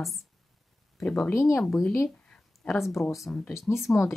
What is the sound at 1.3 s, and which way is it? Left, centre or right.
Speech, left.